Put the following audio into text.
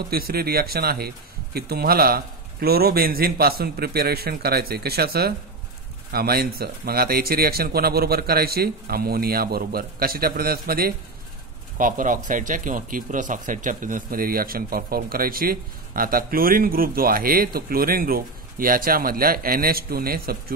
तिसरी रिॲक्शन आहे की तुम्हाला क्लोरोबेन्झिन पासून प्रिपेरेशन करायचंय. कशाचं? अमाइनचं. मग आता याची रिॲक्शन कोणाबरोबर करायची? अमोनिया बरोबर. कशाच्या प्रेझेन्समध्ये? कॉपर ऑक्साईडच्या किंवा क्युप्रस ऑक्साईडच्या प्रेझेन्समध्ये रिॲक्शन परफॉर्म करायची. आता क्लोरीन ग्रुप जो आहे तो क्लोरीन ग्रुप याच्यामधल्या NH2 ने सबस्टिट्यूट.